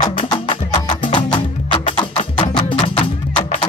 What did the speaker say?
(no speech)